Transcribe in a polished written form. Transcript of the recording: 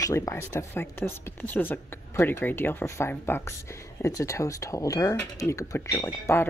Usually buy stuff like this, but this is a pretty great deal for $5. It's a toast holder. You could put your like butter.